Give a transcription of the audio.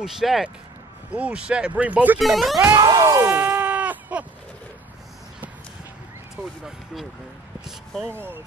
Shaq. Ooh, Shaq, bring both you. Oh! Told you not to do it, man. Oh.